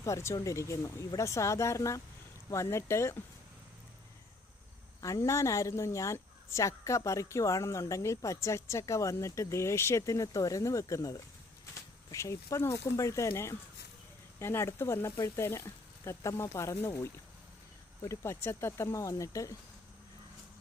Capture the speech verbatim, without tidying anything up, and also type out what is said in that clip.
പറിച്ചുകൊണ്ടിരിക്കുന്നു. ഇവിടെ സാധാരണ വന്നിട്ട് അണ്ണാനായിരുന്നു ഞാൻ ചക്ക പറിക്കുവാണെന്നുണ്ടെങ്കിൽ പച്ചച്ചക്ക വന്നിട്ട് ദേഷ്യത്തിന് തുരന്ന് വെക്കുന്നത്. പക്ഷേ ഇപ്പം നോക്കുമ്പോഴത്തേന്, ഞാൻ അടുത്ത് വന്നപ്പോഴത്തേന് തത്തമ്മ പറന്നുപോയി. ഒരു പച്ചത്തത്തമ്മ വന്നിട്ട്.